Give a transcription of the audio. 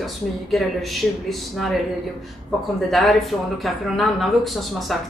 Jag smyger eller tjuvlyssnar eller var kom det där ifrån? Då kanske någon annan vuxen som har sagt.